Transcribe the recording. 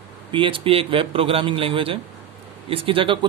PHP एक web programming language है। इसकी जगह कुछ